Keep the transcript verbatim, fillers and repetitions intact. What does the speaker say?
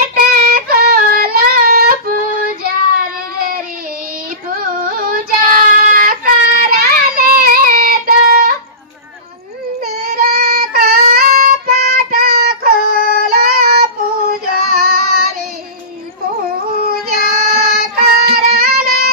खोलो पुजारी तेरी पूजा करने दो। मंदिर का पट खोलो पुजारी पूजा करने।